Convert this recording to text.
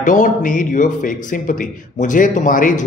Don't need your fake sympathy. मुझे तुम्हारी।